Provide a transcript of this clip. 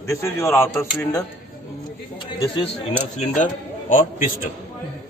This is your outer cylinder, this is inner cylinder or piston.